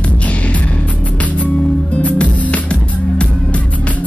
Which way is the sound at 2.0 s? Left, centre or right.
Left.